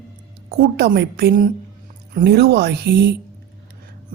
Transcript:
கூட்டமைப்பின் நிர்வாகி.